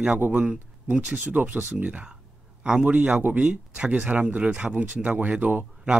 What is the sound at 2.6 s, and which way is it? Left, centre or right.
A man's voice, right.